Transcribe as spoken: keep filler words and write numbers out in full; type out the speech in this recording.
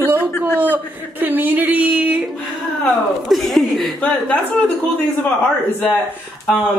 Local community. Wow. Okay. But that's one of the cool things about art is that um,